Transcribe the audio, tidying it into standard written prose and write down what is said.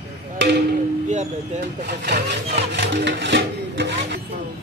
Diabete, alto.